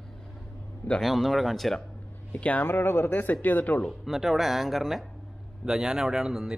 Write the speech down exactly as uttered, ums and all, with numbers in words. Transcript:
ഇതാ ഞാൻ ഒന്നും കൂടെ കാണിച്ചു തരാം. ഈ ക്യാമറ ഇവിടെ വെറുതെ സെറ്റ് ചെയ്തിട്ടുള്ളൂ. എന്നിട്ട് അവിടെ ആങ്കറിനെ ഇതാ ഞാൻ അവിടെയാണ് നിന്നിരുന്നത്.